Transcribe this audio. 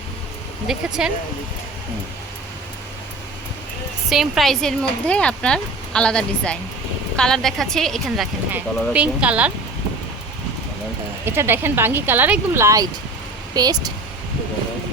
দেখেছেন? সেম প্রাইসের মধ্যে আপনার আলাদা ডিজাইন। কালার দেখাচ্ছে, এখানে রাখেন। হ্যাঁ, পিঙ্ক কালার। এটা দেখেন বাঙ্গি কালার, একদম লাইট পেস্ট।